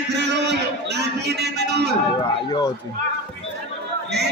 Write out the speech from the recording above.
La tiene Menor. Ahí va, Yoti.